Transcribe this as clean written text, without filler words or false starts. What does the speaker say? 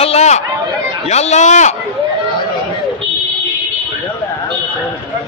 يلا يلا.